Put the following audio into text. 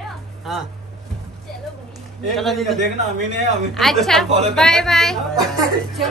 हाँ। चलो दीदी। देखना अमीन है, अमीन। अच्छा, बाय बाय।